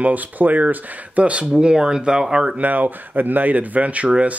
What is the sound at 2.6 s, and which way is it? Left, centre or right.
Speech, right.